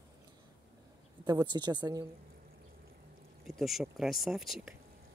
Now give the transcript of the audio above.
Это вот сейчас они. Петушок красавчик.